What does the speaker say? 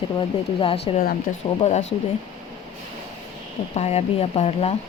आशीर्वाद दे, तुझा आशीर्वाद आमच्यासोबत असू दे. तर पाया बिया भरला.